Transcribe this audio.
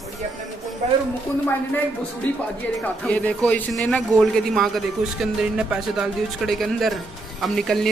और ये अपने मुकुंद भाई, और मुकुंद भाई ने ना एक भुसुड़ी पा दी है, दिखाता हूँ। ये देखो इसने ना गोल के दिमाग का देखो, इसके अंदर इनने पैसे डाल दिए उस कड़े के अंदर। अब निकलने।